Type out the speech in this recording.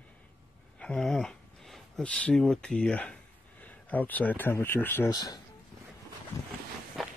Let's see what the outside temperature says.